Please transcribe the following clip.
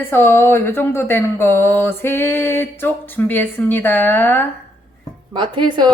그래서 요 정도 되는 거 세 쪽 준비했습니다. 마트에서.